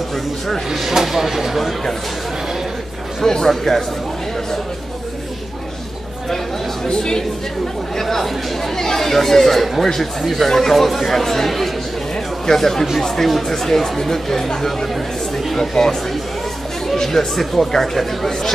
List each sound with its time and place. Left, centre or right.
1.0 s speech: centre
1.6 s speech: centre
3.2 s speech: centre
6.9 s speech: left
8.0 s speech: centre